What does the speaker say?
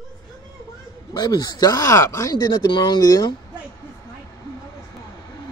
Baby, stop. I ain't did nothing wrong to them. Like this bike, you know it's wrong.